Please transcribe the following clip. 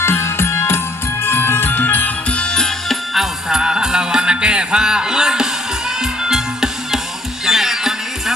เอาสารวันแก้ผ้า เฮ้ย อย่าแก้ตอนนี้